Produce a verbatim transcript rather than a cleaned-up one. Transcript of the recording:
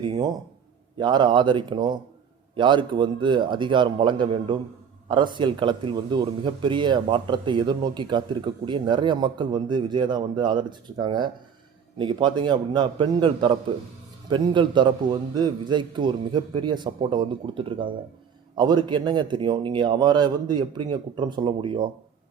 தெரியும் யாரை ஆதரிக்கணும், யாருக்கு வந்து அதிகாரம் வழங்க வேண்டும். அரசியல் களத்தில் வந்து ஒரு மிகப்பெரிய மாற்றத்தை எதிர்நோக்கி காத்திருக்கக்கூடிய நிறைய மக்கள் வந்து விஜயை தான் வந்து ஆதரிச்சிட்ருக்காங்க. இன்றைக்கி பார்த்தீங்க அப்படின்னா பெண்கள் தரப்பு பெண்கள் தரப்பு வந்து விஜய்க்கு ஒரு மிகப்பெரிய சப்போர்ட்டை வந்து கொடுத்துட்ருக்காங்க. அவருக்கு என்னங்க தெரியும்? நீங்கள் அவரை வந்து எப்படிங்க குற்றம் சொல்ல முடியும்?